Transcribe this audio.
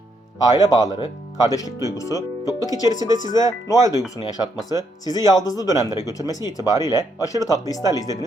Aile bağları, kardeşlik duygusu, yokluk içerisinde size Noel duygusunu yaşatması, sizi yaldızlı dönemlere götürmesi itibariyle aşırı tatlı hislerle izlediğiniz.